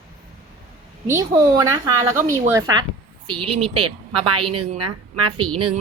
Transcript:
มิโฮนะคะ แล้วก็มีเวอร์ซัสสี limited มาใบหนึ่งนะ มาสีหนึ่ง